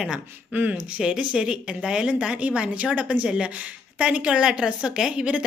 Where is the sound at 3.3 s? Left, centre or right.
Right.